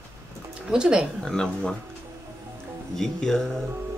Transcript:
What you think? Number one. Yeah.